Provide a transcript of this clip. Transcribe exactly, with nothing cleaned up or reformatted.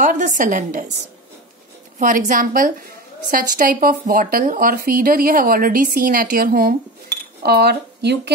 Or the cylinders. For example, such type of bottle or feeder you have already seen at your home, or you can